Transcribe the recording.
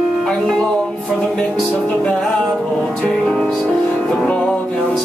I long for the mix of the bad old days, the ball gowns.